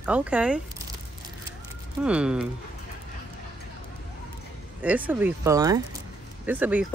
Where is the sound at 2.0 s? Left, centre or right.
Centre.